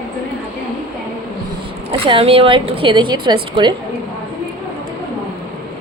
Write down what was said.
আচ্ছা, আমি এবার একটু খেয়ে দেখি টেস্ট করে।